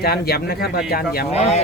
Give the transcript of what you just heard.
จารย์แหยมนะครับ อาจารย์แหยมเนาะ